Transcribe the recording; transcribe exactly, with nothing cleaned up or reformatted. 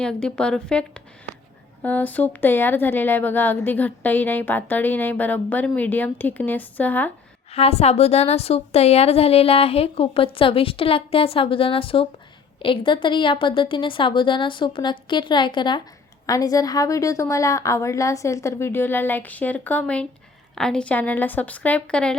अगदी perfect soup तयार झालेला आहे बघा. अगदी घट्टही नाही, पातळही नाही, बरोबर मीडियम थिकनेसचा हा हा साबुदाणा सूप तयार झालेला आहे. खूपच चविष्ट लागते हा साबुदाणा सूप. एकदा तरी या पद्धतीने साबुदाणा सूप नक्की ट्राय करा. आणि जर हा व्हिडिओ तुम्हाला आवडला असेल तर व्हिडिओला like, share, comment आणि चॅनलला सबस्क्राईब करायला.